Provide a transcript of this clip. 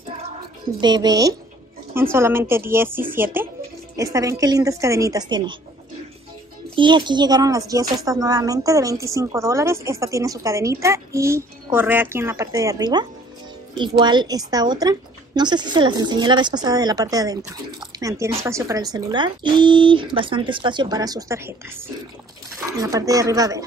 Bebé en solamente 17. Esta, ven qué lindas cadenitas tiene. Y aquí llegaron las Guess estas nuevamente de 25 dólares. Esta tiene su cadenita y correa aquí en la parte de arriba. Igual esta otra. No sé si se las enseñé la vez pasada de la parte de adentro. Vean, tiene espacio para el celular y bastante espacio para sus tarjetas. En la parte de arriba, vean.